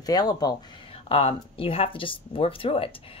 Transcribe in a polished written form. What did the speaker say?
Available. You have to just work through it.